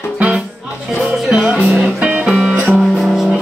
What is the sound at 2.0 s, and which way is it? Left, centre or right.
Music, centre.